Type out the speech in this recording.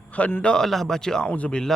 Hendaklah baca a'udzubillah.